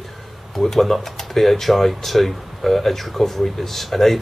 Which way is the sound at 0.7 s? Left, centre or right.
Centre.